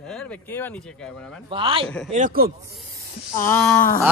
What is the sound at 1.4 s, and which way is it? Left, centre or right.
Speech, centre.